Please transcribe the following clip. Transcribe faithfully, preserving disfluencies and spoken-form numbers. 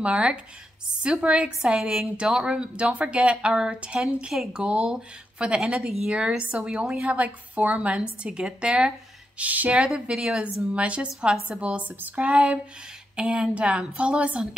Mark. Super exciting. Don't don't forget our ten K goal for the end of the year. So we only have like four months to get there. Share the video as much as possible. Subscribe and um, follow us on